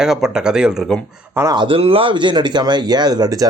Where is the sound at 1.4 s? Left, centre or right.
Centre.